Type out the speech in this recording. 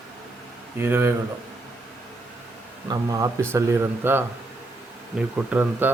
ಇರುವೆಗಳು ನಮ್ಮ ಆಫೀಸಲ್ಲಿರೋಂಥ ನೀವು ಕೊಟ್ಟಿರೋಂಥ.